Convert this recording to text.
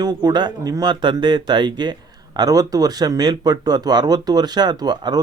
ನೀವು ಕೂಡ ನಿಮ್ಮ ತಂದೆ ತಾಯಿಗೆ 60 ವರ್ಷ ಮೇಲ್ಪಟ್ಟು ಅಥವಾ 60 ವರ್ಷ ಅಥವಾ.